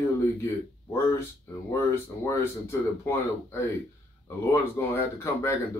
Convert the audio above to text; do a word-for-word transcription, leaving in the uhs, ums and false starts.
Get worse and worse and worse, and to the point of, hey, the Lord is gonna have to come back and